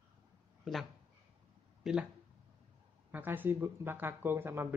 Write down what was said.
Bilang. Bilang. Makasih Bu Mbak Kakung sama.